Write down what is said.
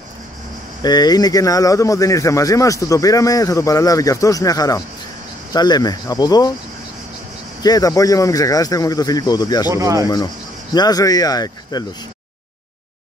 Είναι και ένα άλλο άτομο, δεν ήρθε μαζί μας, το πήραμε, θα το παραλάβει και αυτός, μια χαρά. Τα λέμε από εδώ και το απόγευμα μην ξεχάσετε, έχουμε και το φιλικό, το πιάσατε το υπονοούμενο. Μια ζωή ΑΕΚ, τέλος.